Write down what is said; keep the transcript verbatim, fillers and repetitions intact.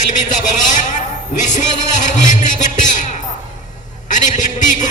तालमीचा बलवान विश्वास हरकुलेंचा पट्टा आणि बंटी.